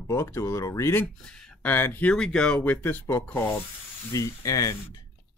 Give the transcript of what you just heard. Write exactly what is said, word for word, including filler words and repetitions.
Book, do a little reading. And here we go with this book called The End.